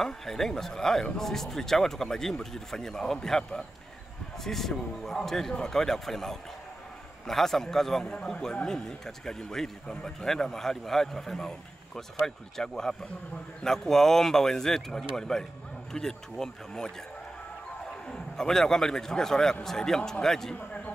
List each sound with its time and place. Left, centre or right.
0.0 s a man's voice: centre
18.0 s a man's voice: centre
20.5 s a man's voice: left